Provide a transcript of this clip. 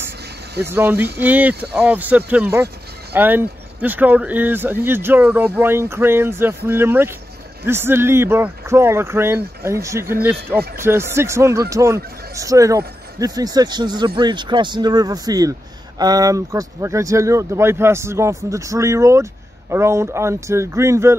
It's around the 8th of September, and this crowd is, I think it's Gerard O'Brien Cranes, they're from Limerick. This is a Liebherr crawler crane. I think she can lift up to 600 ton straight up, lifting sections of the bridge crossing the River Feale. Of course, what can I tell you, the bypass is going from the Tralee Road around onto Greenville.